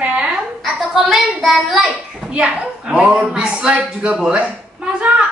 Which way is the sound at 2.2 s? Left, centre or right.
Centre.